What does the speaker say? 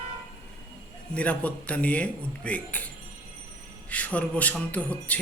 নিরাপত্তা নিয়ে উদ্বেগ। সর্বশান্ত হচ্ছে।